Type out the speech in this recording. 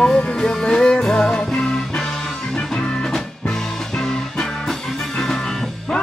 Over you later.